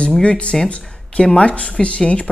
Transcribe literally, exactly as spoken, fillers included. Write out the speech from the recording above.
mil e oitocentos, que é mais que suficiente.